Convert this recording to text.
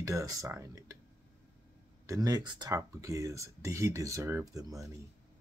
He does sign it. The next topic is, did he deserve the money?